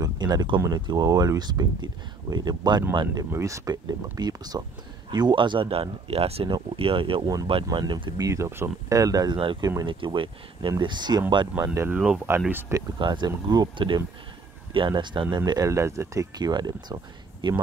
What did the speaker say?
inna di community weh well respected, weh di bad man dem respect dem, my people. So you as a don, yuh a send yuh own bad man dem fi beat up some elders inna di community weh dem di same bad man dem love and respect because dem grew up to dem. Yuh understand? Dem di elders deh tek care a dem. So him